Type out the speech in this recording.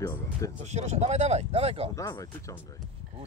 Ty, Coś się rusza. Dawaj, dawaj, dawaj go. No dawaj, ty ciągaj.